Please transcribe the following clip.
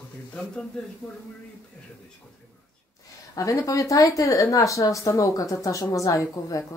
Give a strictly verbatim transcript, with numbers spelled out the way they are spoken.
Котрим там, там десь, може, може, і пише десь котрим році. А ви не пам'ятаєте наша установка, та, та що мозаїку виклала?